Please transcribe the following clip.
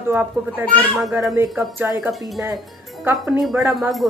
तो आपको पता है गर्मा गर्म एक कप चाय का पीना है, कप नहीं बड़ा मग।